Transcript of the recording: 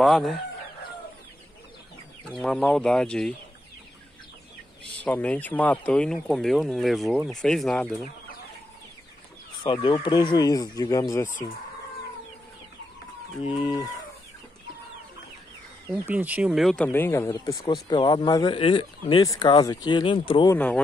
Né? Uma maldade aí. Somente matou e não comeu, não levou, não fez nada, né? Só deu prejuízo, digamos assim. E um pintinho meu também, galera, pescoço pelado, mas nesse caso aqui ele entrou na